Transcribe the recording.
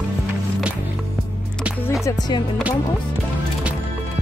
So sieht es jetzt hier im Innenraum aus.